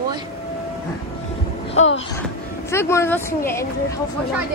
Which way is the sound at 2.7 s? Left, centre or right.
Centre.